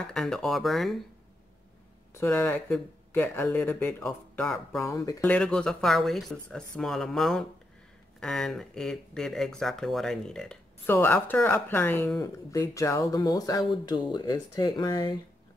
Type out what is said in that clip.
And the auburn so that I could get a little bit of dark brown, because a little goes a far way, so it's a small amount, and it did exactly what I needed. So after applying the gel, the most I would do is take my